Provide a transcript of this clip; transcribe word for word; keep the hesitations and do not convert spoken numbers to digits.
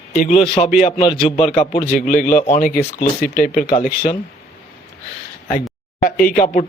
এগুলো সবই আপনার জুব্বার কাপড়, যেগুলো এগুলো অনেক এক্সক্লুসিভ টাইপের কালেকশন। এই কাপড়।